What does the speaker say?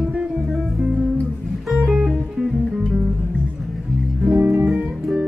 (no speech)